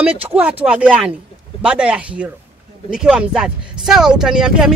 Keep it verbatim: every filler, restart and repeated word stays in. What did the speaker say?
Wamechukua hatua gani baada ya hilo? Nikiwa mzazi, sawa, utaniambia.